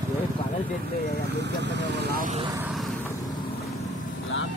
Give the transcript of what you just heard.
పగలు చెట్లు.